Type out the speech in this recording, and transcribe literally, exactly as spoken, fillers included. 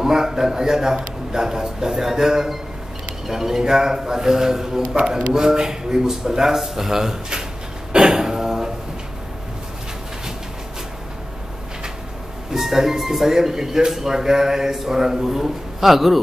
Mak dan ayah dah dah dah, dah tiada dan meninggal pada dua puluh empat dan dua dua ribu sebelas. Aha. Uh, isteri, isteri saya bekerja sebagai seorang guru. Ha, guru.